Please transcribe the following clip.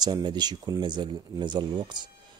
ما غاديش يكون مازال الوقت.